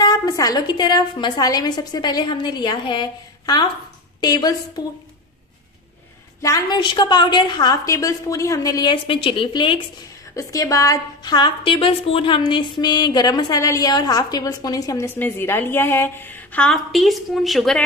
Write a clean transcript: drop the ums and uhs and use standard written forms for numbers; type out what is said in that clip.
आप मसालों की तरफ। मसाले में सबसे पहले हमने लिया है half table spoon लाल मिर्च का powder, half table spoon ही हमने लिया इसमें चिली फ्लेक्स। उसके बाद half table spoon हमने इसमें गरम मसाला लिया और half table spoon ही हमने इसमें ज़ीरा लिया है। Half teaspoon sugar.